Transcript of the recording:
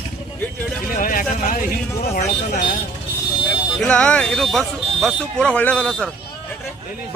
ಇಲ್ಲ, ಇದು ಬಸ್ಸು ಪೂರಾ ಒಳ್ಳೇದಲ್ಲ ಸರ್.